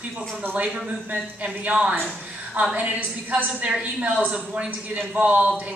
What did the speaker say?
People from the labor movement and beyond. And it is because of their emails of wanting to get involved and